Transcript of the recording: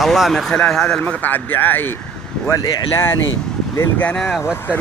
الله من خلال هذا المقطع الدعائي والإعلاني للقناة.